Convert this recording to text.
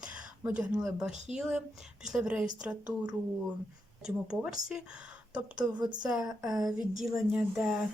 Ми одягнули бахіли, пішли в реєстратуру в третьому поверсі, тобто в це відділення, де